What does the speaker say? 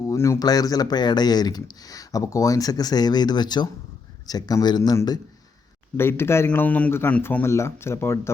New player ചിലപ്പോൾ add ചെയ്യായിരിക്കും. അപ്പോൾ കോയിൻസൊക്കെ save ചെയ്ത് വെച്ചോ, ചെക്കൻ വരുന്നുണ്ട്. ഡേറ്റ് കാര്യങ്ങളൊന്നും നമുക്ക് കൺഫേം അല്ല, ചിലപ്പോൾ അടുത്ത.